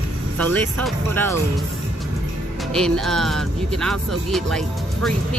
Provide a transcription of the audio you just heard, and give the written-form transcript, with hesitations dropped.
So let's hope for those. And you can also get like free.